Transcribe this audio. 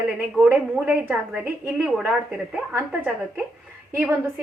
ಗೋಡೆ ಮೂಲೆ ಜಾಗದಲ್ಲಿ ಇಲ್ಲಿ ಓಡಾಡ್ತಿರುತ್ತೆ. ಅಂತ ಜಾಗಕ್ಕೆ ಈ ಒಂದು.